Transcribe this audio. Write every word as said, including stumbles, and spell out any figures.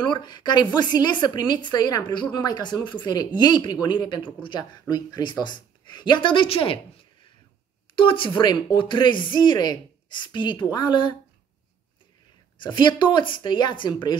Care vă silesc să primiți tăierea împrejur numai ca să nu sufere ei prigonire pentru crucea lui Hristos. Iată de ce toți vrem o trezire spirituală, să fie toți tăiați împrejur.